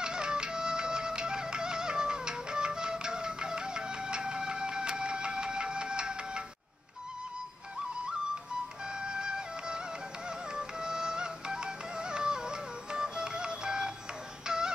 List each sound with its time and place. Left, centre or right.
0.0 s music: right
9.0 s music: right